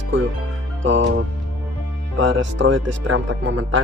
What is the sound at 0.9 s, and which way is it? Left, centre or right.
Speech, right.